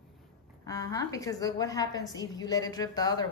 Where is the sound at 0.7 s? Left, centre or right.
Centre.